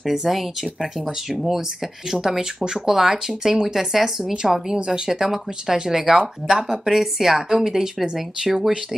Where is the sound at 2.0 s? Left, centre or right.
Centre.